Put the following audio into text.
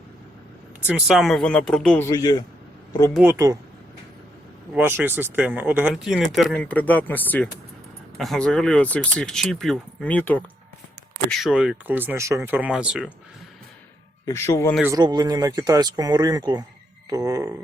Цим самим вона продовжує роботу вашої системи. От гарантійний термін придатності взагалі оцих всіх чіпів, міток, якщо коли знайшов інформацію, якщо вони зроблені на китайському ринку, то